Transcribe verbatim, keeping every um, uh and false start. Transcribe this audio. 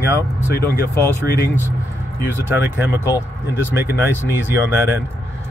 Out so you don't get false readings. Use a ton of chemical and just make it nice and easy on that end.